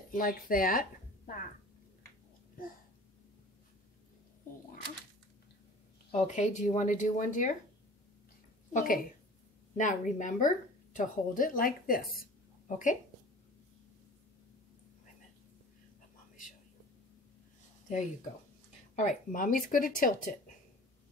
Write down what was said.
Like that. Yeah. Okay, do you want to do one, dear? Yeah. Okay. Now remember to hold it like this. Okay? Wait a minute. Let Mommy show you. There you go. All right, Mommy's going to tilt it.